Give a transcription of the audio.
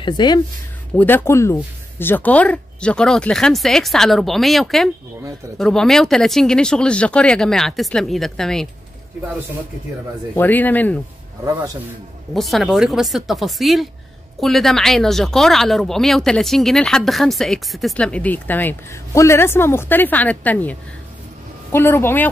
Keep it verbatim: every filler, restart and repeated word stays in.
حزام، وده كله جاكار، جاكارات ل خمسة X على أربعمية وكام؟ أربعمية وتلاتين. أربعمية وتلاتين جنيه شغل الجاكار يا جماعة. تسلم إيدك. تمام. في بقى رسومات كتيرة بقى زي كده. ورينا منه. قربها عشان بص أنا بوريكم بس التفاصيل. كل ده معانا جاكار على أربعمية وتلاتين جنيه لحد خمسة X. تسلم ايديك. تمام. كل رسمه مختلفة عن الثانية، كل أربعمية.